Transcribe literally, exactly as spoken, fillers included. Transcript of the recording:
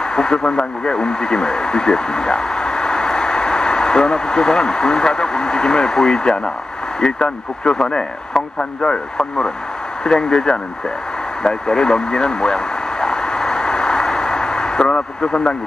북조선 당국의 움직임을 주시했습니다. 그러나 북조선은 군사적 움직임을 보이지 않아 일단 북조선의 성탄절 선물은 실행되지 않은 채 날짜를 넘기는 모양새입니다. 그러나 북조선 당국